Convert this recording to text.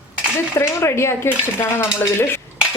ഇത് ഇത്രയും റെഡിയാക്കി വെച്ചിട്ടാണ് നമ്മളിതിൽ.